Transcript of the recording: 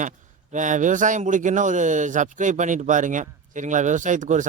விவசாயம் பிடிக்குன்னா ஒரு சப்ஸ்கிரைப் பண்ணிட்டு பாருங்கள், சரிங்களா? விவசாயத்துக்கு ஒரு.